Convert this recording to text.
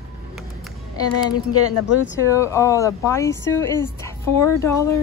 And then you can get it in the blue too. Oh, the bodysuit is $4.